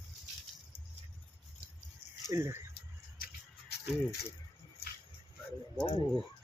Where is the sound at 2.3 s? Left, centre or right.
Right.